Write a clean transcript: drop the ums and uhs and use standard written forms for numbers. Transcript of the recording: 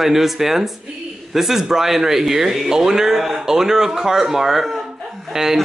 My newest fans. This is Brian right here, owner of KartMart, and